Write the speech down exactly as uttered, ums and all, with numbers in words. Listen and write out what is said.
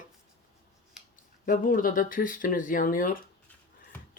Ve burada da tüstünüz yanıyor.